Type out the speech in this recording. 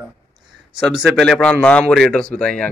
सबसे पहले अपना नाम और एड्रेस बताएं यहाँ।